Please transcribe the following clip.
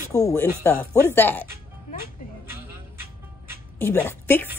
School and stuff. What is that? Nothing. You better fix